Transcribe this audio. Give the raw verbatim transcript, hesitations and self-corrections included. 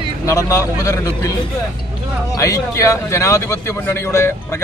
നടന്ന ഉപതെരഞ്ഞെടുപ്പിൽ ഐക്യ ജനാധിപത്യ മുന്നണിയുടെ.